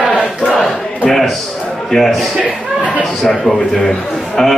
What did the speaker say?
Yes, yes, that's exactly what we're doing.